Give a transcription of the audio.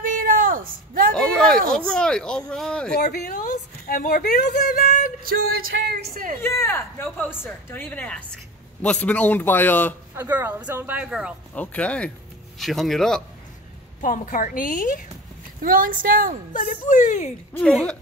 Beatles! The Beatles! All right, all right, all right. More Beatles and more Beatles and then George Harrison. Yeah, no poster. Don't even ask. Must have been owned by a girl. It was owned by a girl. Okay. She hung it up. Paul McCartney. The Rolling Stones. Let It Bleed. What?